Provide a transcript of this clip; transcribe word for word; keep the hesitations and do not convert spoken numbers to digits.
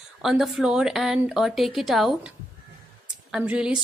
on the floor and uh, take it out. I'm really